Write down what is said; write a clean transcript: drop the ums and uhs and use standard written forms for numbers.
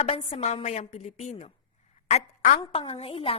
Laban sa mamamayang Pilipino at ang pangangailangan.